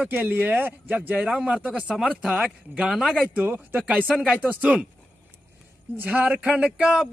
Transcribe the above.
के लिए जब जयराम महतो के समर्थक गाना गाइतो तो कैसन गाइतो सुन। झारखंड का।